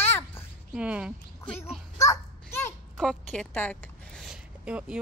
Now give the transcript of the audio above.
그리고 꽃게. Kokie, tak.